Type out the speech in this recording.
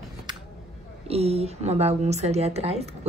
E uma bagunça ali atrás.